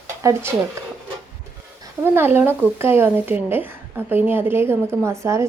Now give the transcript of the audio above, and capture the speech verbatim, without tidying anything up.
അടിച്ചു വെക്കാം. അപ്പോൾ നല്ലോണം കുക്കായി വന്നിട്ടുണ്ട്. അപ്പോൾ ഇനി അതിലേക്ക് നമുക്ക് മസാല.